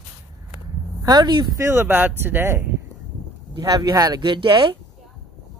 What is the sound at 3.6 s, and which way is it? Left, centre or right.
Speech, right.